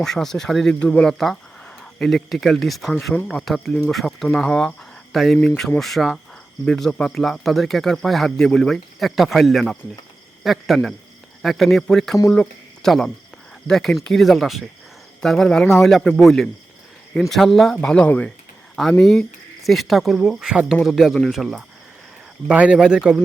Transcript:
সমস্যা আছে, শারীরিক দুর্বলতা, ইলেকট্রিক্যাল ডিসফাংশন অর্থাৎ লিঙ্গ শক্ত না হওয়া, টাইমিং সমস্যা, বীর্য পাতলা, তাদেরকে একার পায়ে হাত দিয়ে বলি ভাই, একটা ফাইল নেন আপনি, একটা নেন, একটা নিয়ে পরীক্ষামূলক চালান, দেখেন কী রেজাল্ট আসে। তারপর ভালো না হলে আপনি বইলেন, ইনশাল্লাহ ভালো হবে। আমি চেষ্টা করব সাধ্যমতো দেওয়ার জন্য ইনশাল্লাহ। বাইরে ভাইদেরকে।